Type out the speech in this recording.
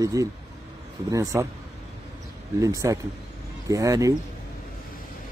في بني نصر اللي مساكن كيعانيو.